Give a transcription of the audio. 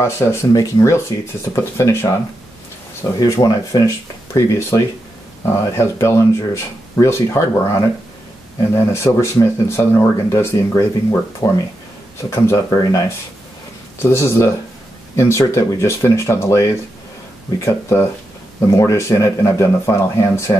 Process in making reel seats is to put the finish on. So here's one I finished previously. It has Bellinger's reel seat hardware on it, and then a silversmith in Southern Oregon does the engraving work for me. So it comes out very nice. So this is the insert that we just finished on the lathe. We cut the mortise in it, and I've done the final hand sand.